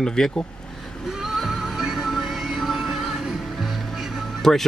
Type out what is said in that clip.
The vehicle. Pressure.